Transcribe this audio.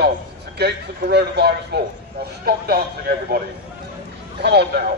It's against the coronavirus law. Now stop dancing, everybody. Come on now.